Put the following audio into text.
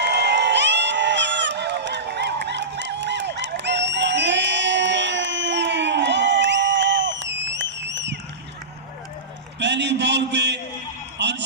पहली बॉल पे।